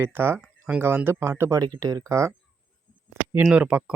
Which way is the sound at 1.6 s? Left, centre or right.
Right.